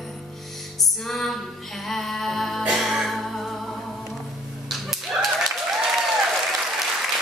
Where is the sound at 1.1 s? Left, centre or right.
Centre.